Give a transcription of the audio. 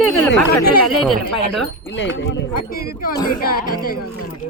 ಅಲ್ಲೇ ಇದೆಯಲ್ಲಪ್ಪ ಎರಡು. ಇಲ್ಲೇ ಇದೆ, ಇಲ್ಲೇ ಇದೆ.